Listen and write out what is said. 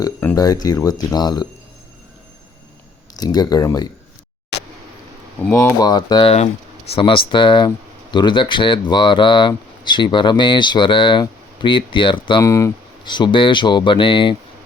2024 திங்கட்கிழமை. உமோபாத சமஸ்த துரிதக்ஷயத்வாரா ஸ்ரீ பரமேஸ்வர பிரீத்தியர்த்தம் சுபே சோபனே.